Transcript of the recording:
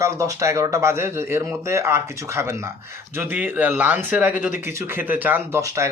সকাল 10টা 11টা বাজে, এর মধ্যে আর কিছু খাবেন না। যদি লাঞ্চের আগে যদি কিছু খেতে চান 10টা।